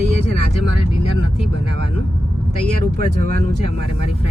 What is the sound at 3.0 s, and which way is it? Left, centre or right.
Speech, right.